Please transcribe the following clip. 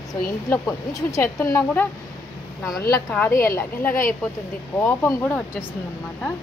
So ఇంట్లో కొంచెం చెత్త ఉన్నా కూడా నా వల్ల కాదు, ఎలాగెలాగ అయిపోతుంది, కోపం కూడా వచ్చేస్తుంది అనమాట.